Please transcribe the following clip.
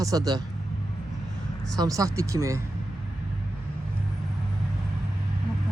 Hasadı. Samsak dikimi.